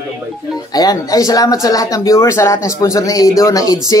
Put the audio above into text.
Ayan. Ay, salamat sa lahat ng viewers, sa lahat ng sponsor ni Edo, ng IDSI.